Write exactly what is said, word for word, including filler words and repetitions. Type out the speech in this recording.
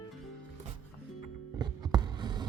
(no speech)